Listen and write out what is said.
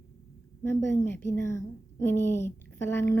มาเบิ่งแหมพี่น้อง มื้อนี้ฝรั่ง